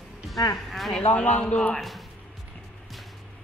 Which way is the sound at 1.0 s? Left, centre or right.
Left.